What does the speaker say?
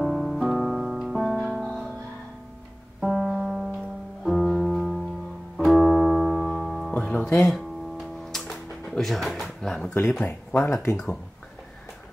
Ôi lâu thế. Ôi giời, làm cái clip này quá là kinh khủng.